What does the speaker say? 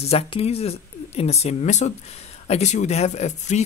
Exactly in the same method. I guess you would have a free.